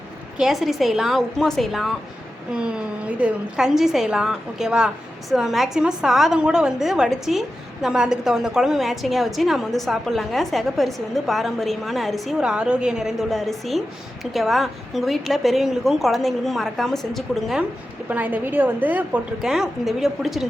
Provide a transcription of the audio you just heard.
கேசரி செய்யலாம், உப்புமா செய்யலாம், இது கஞ்சி செய்யலாம். ஓகேவா? ஸோ மேக்ஸிமம் சாதம் கூட வந்து வடித்து நம்ம அதுக்கு தகுந்த குழம்பு மேட்சிங்காக வச்சு நம்ம வந்து சாப்பிட்லாங்க. சிகப்பரிசி வந்து பாரம்பரியமான அரிசி, ஒரு ஆரோக்கியம் நிறைந்துள்ள அரிசி. ஓகேவா? உங்கள் வீட்டில் பெரியவங்களுக்கும் குழந்தைங்களுக்கும் மறக்காமல் செஞ்சு கொடுங்க. இப்போ நான் இந்த வீடியோ வந்து போட்டிருக்கேன். இந்த வீடியோ பிடிச்சிருந்துச்சி.